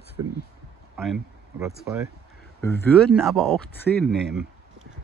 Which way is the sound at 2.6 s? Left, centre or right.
Centre.